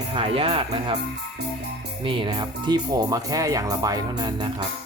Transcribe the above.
หายากนะครับ นี่นะครับที่โผล่มาแค่อย่างละใบเท่านั้นนะครับ